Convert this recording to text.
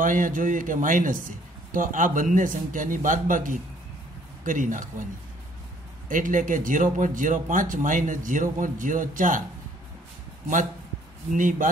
અહીંયા જોઈએ કે માઇનસ છે, તો આ બંને સંખ્યાની બાદબાકી કરી નાખવાની, એટલે કે 0.05 માઇનસ 0.04 ની.